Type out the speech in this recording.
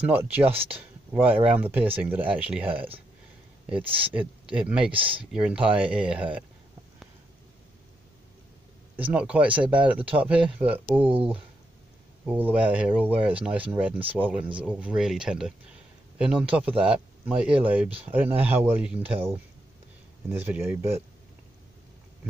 Not just right around the piercing that it actually hurts. It makes your entire ear hurt. It's not quite so bad at the top here, but all the way out here, all where it's nice and red and swollen, is all really tender. And on top of that, my earlobes, I don't know how well you can tell in this video, but